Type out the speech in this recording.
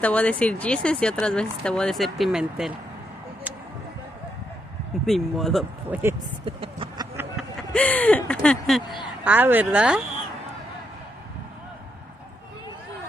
Te voy a decir Jesus y otras veces te voy a decir Pimentel. Ni modo, pues. Ah, ¿verdad?